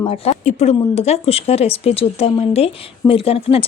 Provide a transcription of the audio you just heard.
ఇప్పుడు ముందుగా కుష్కా రెసిపీ చూద్దామండి. మీరు కనుక నా